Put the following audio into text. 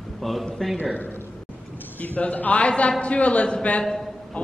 Close the finger. Keep those eyes up too, Elizabeth. I